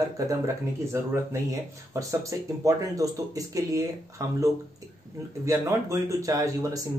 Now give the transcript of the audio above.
कदम रखने की जरूरत नहीं है। और सबसे इंपॉर्टेंट दोस्तों, इसके लिए हम लोग we are not going to charge even a single।